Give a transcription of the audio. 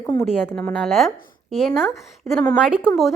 முடியாது நம்மளால். ஏன்னா இது நம்ம மடிக்கும்போது.